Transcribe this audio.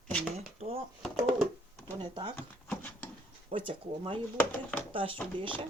Ні, то не так. Ось тако має бути. Та сюди ще.